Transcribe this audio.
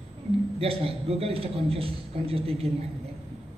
That's why Google is the conscious thinking.